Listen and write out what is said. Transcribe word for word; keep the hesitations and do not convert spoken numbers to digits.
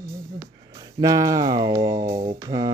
Now open.